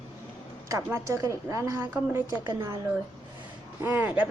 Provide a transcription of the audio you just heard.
กลับมาเจอกันอีกแล้วนะคะ ก็ไม่ได้เจอกันนานเลย เดี๋ยว